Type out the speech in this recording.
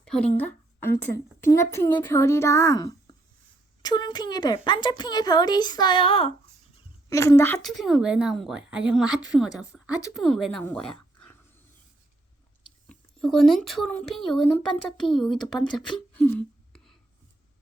별인가? 아무튼 빛나핑의 별이랑 초롱핑의 별, 반짝핑의 별이 있어요. 근데 하츄핑은 왜 나온 거야? 아, 잠깐만, 하츄핑 어디 갔어? 하츄핑은 왜 나온 거야? 요거는 초롱핑, 요거는 반짝핑, 여기도 반짝핑.